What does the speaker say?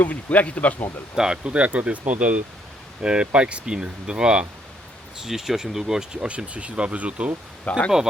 Kierowniku, jaki ty masz model? Tak, tutaj akurat jest model Pike Spin 2, 38 długości, 8,32 wyrzutu. Tak. Typowa.